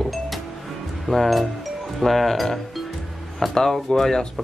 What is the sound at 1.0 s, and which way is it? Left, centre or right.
Speech, centre.